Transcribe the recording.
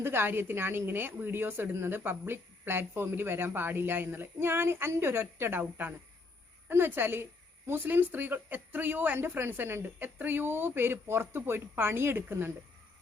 എന്ത് കാര്യത്തിനാണ് ഇങ്ങനെ വീഡിയോസ് ഇടുന്നത്, പബ്ലിക് പ്ലാറ്റ്ഫോമിൽ വരാൻ പാടില്ല എന്നുള്ളത്. എന്റെ ഒരൊറ്റ ഡൗട്ടാണ്. എന്ന് വെച്ചാൽ മുസ്ലിം സ്ത്രീകൾ എത്രയോ, എന്റെ ഫ്രണ്ട്സ് തന്നെ ഉണ്ട്, എത്രയോ പേര് പുറത്ത് പോയിട്ട് പണിയെടുക്കുന്നുണ്ട്.